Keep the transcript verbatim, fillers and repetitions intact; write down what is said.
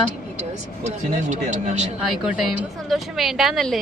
കൊച്ചിനെയും കൂട്ടി ഇറങ്ങാൻ ഞാൻ. ആയിക്കോട്ടെ. സന്തോഷം വേണ്ടാന്നല്ലേ.